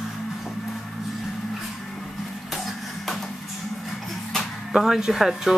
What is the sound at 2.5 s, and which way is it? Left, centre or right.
Music, centre.